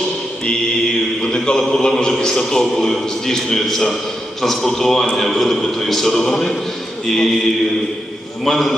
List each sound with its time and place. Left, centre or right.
1.2 s a man's voice: centre